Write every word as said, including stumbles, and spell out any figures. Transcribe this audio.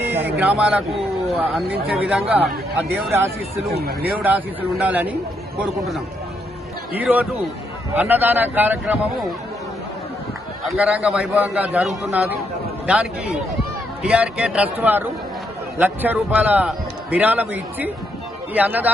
గ్రామాలకు అందించే విధంగా ఆ దేవుడి ఆశీస్సులు దేవుడి ఆశీస్సులు ఉండాలని కోరుకుంటున్నాం. ఈరోజు అన్నదాన కార్యక్రమము అంగరంగ వైభవంగా జరుగుతున్నది. దానికి టిఆర్కే ట్రస్ట్ వారు లక్ష రూపాయల విరాళం ఇచ్చి ఈ అన్నదాన.